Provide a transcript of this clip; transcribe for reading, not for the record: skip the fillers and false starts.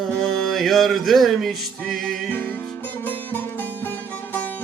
yar demiştik.